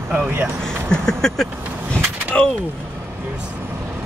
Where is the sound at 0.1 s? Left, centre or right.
Right.